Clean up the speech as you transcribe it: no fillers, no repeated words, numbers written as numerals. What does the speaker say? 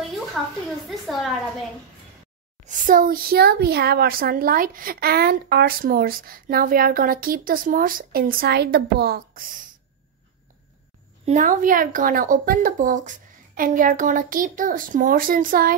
You have to use this solar oven. So here we have our sunlight and our s'mores. Now we are gonna keep the s'mores inside the box. Now we are gonna open the box and we are gonna keep the s'mores inside.